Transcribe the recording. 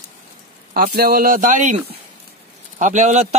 आपल्यावाला डाळिंब, आपल्यावाला.